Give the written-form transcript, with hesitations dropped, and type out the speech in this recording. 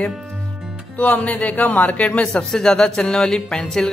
तो हमने देखा मार्केट में सबसे ज़्यादा चलने वाली पेंसिल।